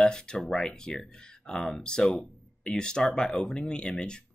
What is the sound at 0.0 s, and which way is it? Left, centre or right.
Speech, centre.